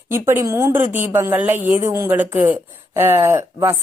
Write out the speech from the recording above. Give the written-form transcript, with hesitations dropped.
இப்படி 3 தீபங்கள்ல எது உங்களுக்கு